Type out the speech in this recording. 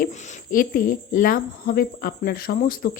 এতে লাভ হবে আপনার সমস্ত।